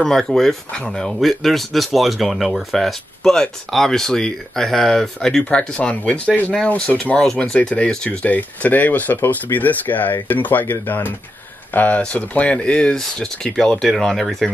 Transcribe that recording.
Microwave. I don't know. This vlog's going nowhere fast. But obviously I do practice on Wednesdays now. So tomorrow's Wednesday, today is Tuesday. Today was supposed to be this guy. Didn't quite get it done. So the plan is just to keep y'all updated on everything.